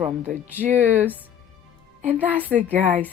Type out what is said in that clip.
From the juice. And that's it, guys.